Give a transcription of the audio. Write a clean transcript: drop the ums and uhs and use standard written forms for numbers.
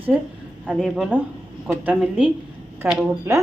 அதே போல் கொத்தமல்லி, கருவேப்பிலை.